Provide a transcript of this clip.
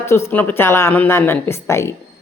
చూసుకున్నప్పుడు చాలా ఆనందాన్ని అనిపిస్తాయి.